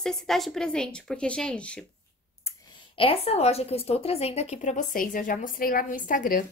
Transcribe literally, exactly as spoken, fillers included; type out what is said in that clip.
Se dá de presente, porque, gente, essa loja que eu estou trazendo aqui pra vocês, eu já mostrei lá no Instagram.